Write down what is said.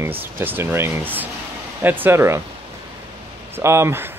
Piston rings, etc.